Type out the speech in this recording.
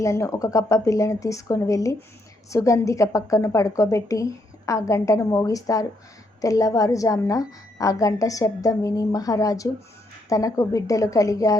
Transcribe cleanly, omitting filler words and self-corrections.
ఒక కప్ప పిల్లను తీసుకొని వెళ్ళి సుగంధిక పక్కన పడుకోబెట్టి ఆ గంటను మోగిస్తారు. తెల్లవారుజామున ఆ గంట శబ్దం విని మహారాజు తనకు బిడ్డలు కలిగారు.